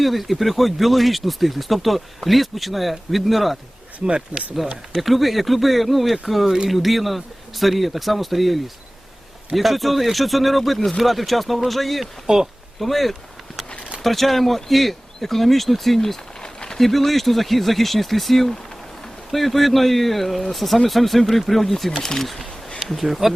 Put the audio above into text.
І переходить в біологічну стиглість. Тобто ліс починає відмирати. Смерть наступає. Да. Як ну, як і людина старіє, так само старіє ліс. Якщо цього не робити, не збирати вчасно врожаї, то ми втрачаємо і економічну цінність, і біологічну захищеність лісів, ну і відповідно і самі природні цінності лісу. Дякую.